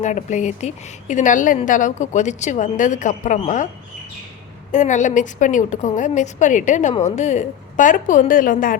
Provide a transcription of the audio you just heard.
அடுப்பில் ஏற்றி இது நல்லா இந்த அளவுக்கு கொதித்து வந்ததுக்கப்புறமா இதை நல்லா மிக்ஸ் பண்ணி விட்டுக்கோங்க. மிக்ஸ் பண்ணிவிட்டு நம்ம வந்து பருப்பு வந்து இதில் வந்து ஆட்.